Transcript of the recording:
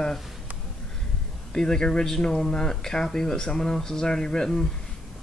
Be like original, not copy what someone else has already written.